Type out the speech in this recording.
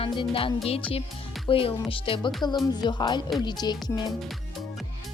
Kendinden geçip bayılmıştı. Bakalım Zühal ölecek mi?